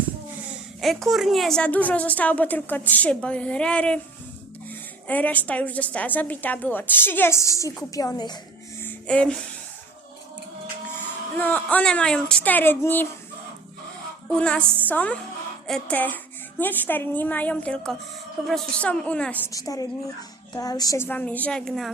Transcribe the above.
Kur nie za dużo zostało, bo tylko 3 bojlery. Reszta już została zabita, było 30 kupionych. No, one mają 4 dni. U nas są te, nie 4 dni mają, tylko po prostu są u nas 4 dni. To ja już się z wami żegnam.